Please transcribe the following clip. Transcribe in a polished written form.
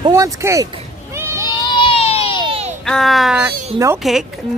Who wants cake? No cake.